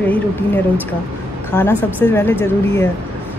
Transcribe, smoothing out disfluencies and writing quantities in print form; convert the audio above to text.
यही रूटीन है रोज़ का, खाना सबसे पहले ज़रूरी है।